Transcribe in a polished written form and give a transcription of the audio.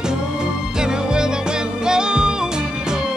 Anywhere the wind blows.